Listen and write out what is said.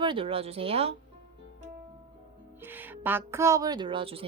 을 눌러주세요. 마크업을 눌러주세요.